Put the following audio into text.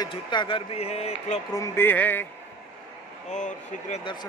जूता घर भी है, क्लॉक रूम भी है और सीक्रेट दर्शन।